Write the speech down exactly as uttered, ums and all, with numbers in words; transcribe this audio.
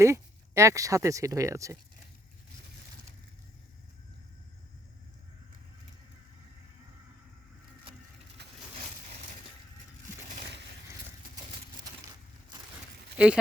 একসাথে সেট হয়ে আছে। এইখানে।